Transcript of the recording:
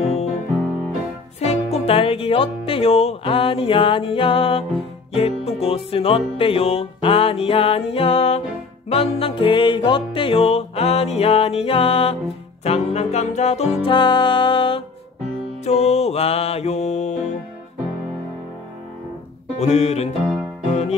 새콤 딸기 어때요? 아니 아니야. 예쁜 꽃은 어때요? 아니 아니야. 맛난 케이크 어때요? 아니 아니야. 장난감 자동차 좋아요. 오늘은.